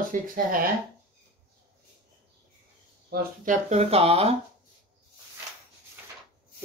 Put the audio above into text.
6 है first chapter का।